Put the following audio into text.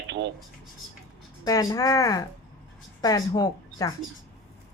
6 85 86จ้ะ